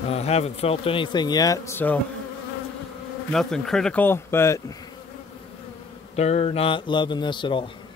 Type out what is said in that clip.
Haven't felt anything yet, so nothing critical, but they're not loving this at all.